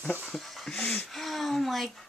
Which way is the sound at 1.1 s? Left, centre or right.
Centre.